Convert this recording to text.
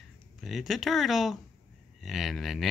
But it's a turtle. And the